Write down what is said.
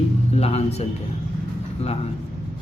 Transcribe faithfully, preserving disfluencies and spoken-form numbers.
लहान संख्या, लहान.